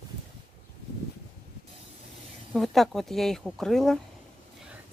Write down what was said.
Вот так вот я их укрыла.